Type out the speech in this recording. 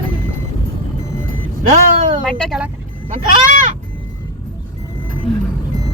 ಬಟ್ಟೆ ಕೆಳಕ.